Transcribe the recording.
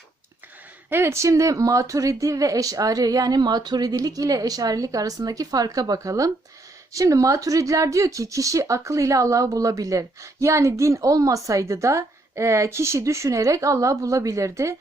Evet, şimdi Maturidi ve Eş'ari, yani Maturidilik ile Eş'arilik arasındaki farka bakalım. Şimdi Maturidiler diyor ki kişi akıl ile Allah'ı bulabilir. Yani din olmasaydı da kişi düşünerek Allah'ı bulabilirdi.